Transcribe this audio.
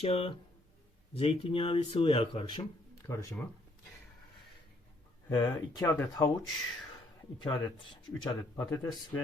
Yağı, zeytinyağı ve sıvı yağ karışımı. 2 adet havuç, 2 adet, 3 adet patates ve